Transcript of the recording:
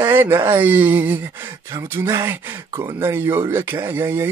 ない。 Come tonight こんなに夜が輝。